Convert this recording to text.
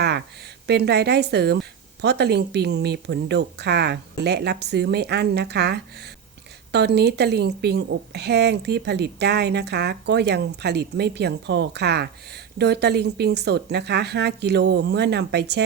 เป็นรายได้เสริม เพราะตะลิงปิงมีผลดกค่ะ และรับซื้อไม่อั้นนะคะ ตอนนี้ตะลิงปิงอบแห้งที่ผลิตได้นะคะ ก็ยังผลิตไม่เพียงพอค่ะ โดยตะลิงปิงสดนะคะ 5 กิโลเมื่อนำไปแช่